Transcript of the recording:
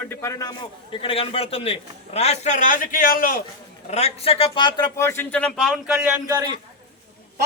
పరిణామం ఇక్కడ కనబడుతుంది. రాష్ట్ర రాజకీయాల్లో రక్షక పాత్ర పోషించిన పవన్ కళ్యాణ్ గారి.